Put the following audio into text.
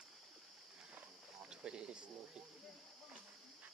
ជួយស្នួយ។